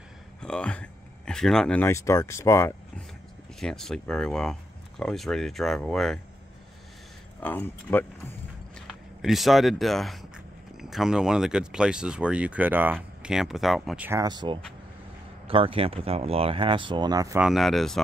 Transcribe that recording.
If you're not in a nice dark spot, you can't sleep very well. Chloe's ready to drive away. But I decided to come to one of the good places where you could camp without much hassle, car camp without a lot of hassle, and I found that is